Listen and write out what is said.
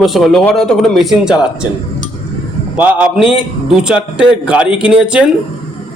লোহার হয়তো কোনো মেশিন চালাচ্ছেন, বা আপনি দু চারটে গাড়ি কিনেছেন।